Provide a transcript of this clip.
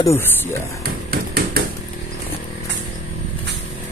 Aduh, ya.